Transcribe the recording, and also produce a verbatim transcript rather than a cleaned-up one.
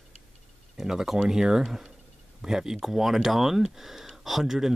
Another coin here. We have Iguanodon, one hundred.